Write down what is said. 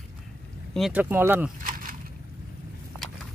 Ini truk molen.